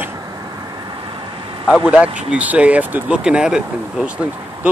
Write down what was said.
I would actually say, after looking at it and those things